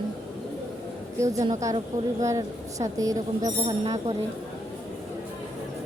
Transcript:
কেউ যেন কারো পরিবারের সাথে এরকম ব্যবহার না করে।